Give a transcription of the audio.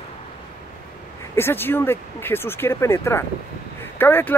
Es allí donde Jesús quiere penetrar. Cabe aclarar